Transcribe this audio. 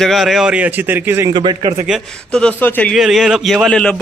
जगह रहे और ये अच्छी तरीके से इंक्यूबेट कर सके। तो दोस्तों चलिए ये वाले लव।